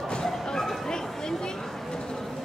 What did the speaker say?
Oh, hey, Lindsay.